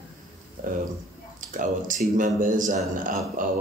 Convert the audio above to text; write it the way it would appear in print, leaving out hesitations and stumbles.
Our team members and our